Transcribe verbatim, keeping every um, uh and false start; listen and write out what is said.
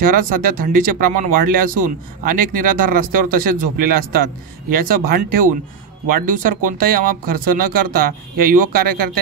शहरात सध्या थंडीचे प्रमाण वाढले असून अनेक निराधार रस्त्यावर तसेच झोपलेले असतात. याचं भान ठेवून वाढदिवसावर कोणताही अमाप खर्च न करता या युवक कार्यकर्त्यांनी.